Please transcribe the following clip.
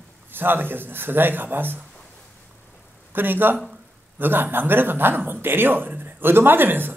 이상하다 해서 서자에 가봤어. 그러니까 너가 안 그래도 나는 못 때려. 그러더래. 얻어맞으면서.